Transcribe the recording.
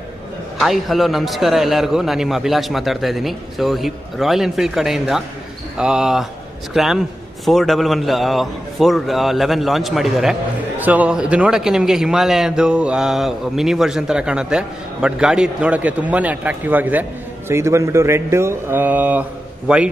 Hi, hello, ನಮಸ್ಕಾರ ಎಲ್ಲರಿಗೂ. ನಾನು ನಿಮ್ಮ ಅಭಿಲಾಷ್ ಮಾತಾಡ್ತಾ ಇದ್ದೀನಿ. ಸೊ ರಾಯಲ್ ಎನ್ಫೀಲ್ಡ್ ಕಡೆಯಿಂದ Scram 411 411 launch ಮಾಡಿದ್ದಾರೆ. ಸೊ ಇದು ನೋಡೋಕ್ಕೆ ನಿಮಗೆ ಹಿಮಾಲಯದು ಮಿನಿ ವರ್ಷನ್ ಥರ ಕಾಣುತ್ತೆ, ಬಟ್ ಗಾಡಿ ನೋಡೋಕ್ಕೆ ತುಂಬಾ ಅಟ್ರಾಕ್ಟಿವ್ ಆಗಿದೆ. ಸೊ ಇದು ಬಂದ್ಬಿಟ್ಟು ರೆಡ್, ವೈಟ್.